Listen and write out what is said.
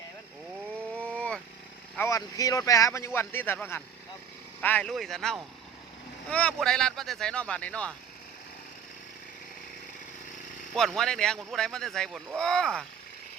โอ้ เอาอันขี่รถไปหามันอ้วนที่ตัดว่าหัน ครับ ไปลุยสันเฮา เออ ผู้ใดลัดมาแต่ไสน้อบาดนี่น้อ ปวดหัวแดงๆ ผู้ใดมาแต่ไสบ่น โอ้